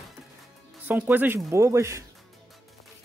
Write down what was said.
São coisas bobas.